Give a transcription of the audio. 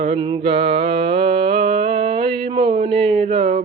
গাই মনের।